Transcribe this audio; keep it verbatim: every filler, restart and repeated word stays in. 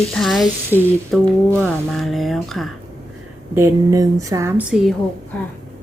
ท้ายสี่ตัวมาแล้วค่ะ เด่นหนึ่งสามสี่หกค่ะ